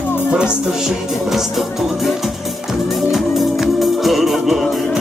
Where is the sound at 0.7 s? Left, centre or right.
Centre.